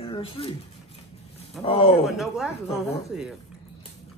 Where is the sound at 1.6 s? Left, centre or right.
Centre.